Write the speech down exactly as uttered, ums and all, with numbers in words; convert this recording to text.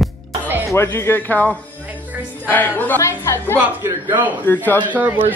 What'd you get, Cal? My first tub. Hey, we're about, we're about to get her going. Your tub tub? Where's